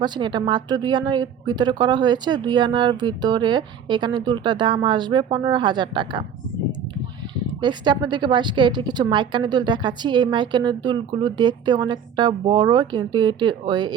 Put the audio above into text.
পাচ্ছেন এটা মাত্র 2 আনার ভিতরে করা হয়েছে। 2 আনার ভিতরে এখানে দুলটার দাম আসবে 15,000 টাকা। নেক্সট আপনাদেরকে 22 ক্যারেটের কিছু মাইক কানের দুল দেখাচ্ছি। এই মাইক কানের দুলগুলো দেখতে অনেকটা বড়, কিন্তু এটি